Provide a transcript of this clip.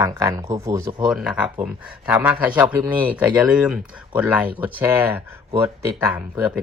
กันคู่ฟูสุขคนนะครับผมถ้ามักถ้าชอบคลิปนี้ก็อย่าลืมกดไลค์กดแชร์กดติดตามเพื่อเป็น